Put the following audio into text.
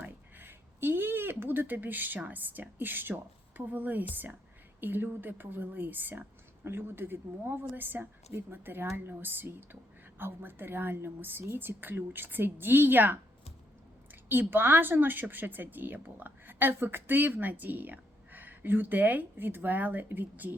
І буде тобі щастя. І що? Повелися. І люди повелися. Люди відмовилися від матеріального світу. А в матеріальному світі ключ — це дія. І бажано, щоб ще ця дія була ефективна дія. Людей відвели від дії.